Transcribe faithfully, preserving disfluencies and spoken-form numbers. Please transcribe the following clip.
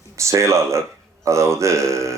செயலாளர், அதாவது.